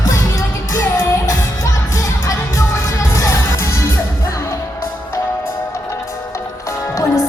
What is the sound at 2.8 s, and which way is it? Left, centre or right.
Music, left.